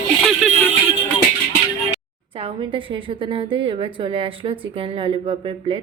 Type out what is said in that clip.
চাউমিনটা শেষ হতে না হতেই এবার চলে আসলো চিকেন ললিপপের প্লেট।